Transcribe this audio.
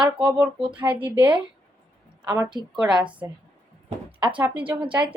কবর কোথায় দিবে আমার ঠিক করা আছে। আচ্ছা, আপনি যখন চাইতে।